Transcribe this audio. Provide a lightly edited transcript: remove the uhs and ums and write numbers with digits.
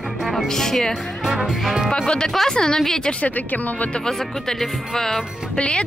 Вообще. Погода классная, но ветер все-таки, мы вот его закутали в плед.